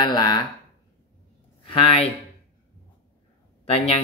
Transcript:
Là 2 ta nhân.